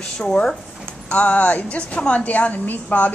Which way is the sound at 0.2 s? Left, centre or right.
Centre.